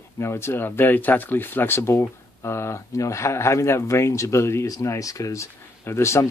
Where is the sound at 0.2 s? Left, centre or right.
Left.